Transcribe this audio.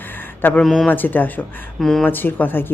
তারপর মৌমাছিতে আসো। মৌমাছির কথা কি?